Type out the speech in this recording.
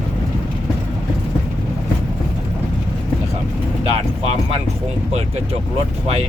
นะครับด่านความมั่นคงเปิดกระจกรถไฟ